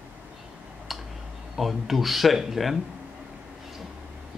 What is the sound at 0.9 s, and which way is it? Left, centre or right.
Tick-tock, centre.